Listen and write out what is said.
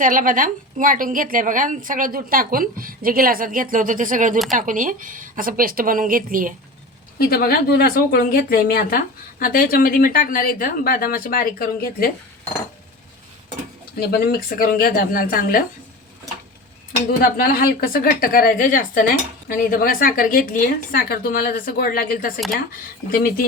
त्याला बदाम वाटून घेतले बघा, सगळं दूध टाकून जे गिलासात घेतलं होतं ते सगळं दूध टाकून हे असं पेस्ट बनवून घेतली आहे. इथं बघा दूध असं उकळून घेतलं आहे मी आता. आता याच्यामध्ये मी टाकणार इथं बदाम असे बारीक करून घेतले आणि पण मिक्स करून घ्यायचं आपल्याला चांगलं. आणि दूध आपल्याला हलकंसं घट्ट करायचं आहे, जास्त नाही. आणि इथं बघा साखर घेतली आहे. साखर तुम्हाला जसं गोड लागेल तसं घ्या. इथं मी 3